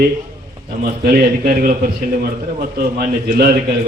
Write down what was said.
ನಮ್ಮ ಸ್ಥಳೀಯ ಅಧಿಕಾರಿಗಳು ಪರಿಶೀಲನೆ ಮಾಡ್ತಾರೆ ಮತ್ತು ಮಾನ್ಯ ಜಿಲ್ಲಾಧಿಕಾರಿಗಳು.